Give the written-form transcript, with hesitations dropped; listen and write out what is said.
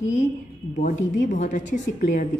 की बॉडी भी बहुत अच्छे से क्लियर।